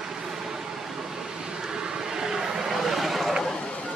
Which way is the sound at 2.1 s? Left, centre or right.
Centre.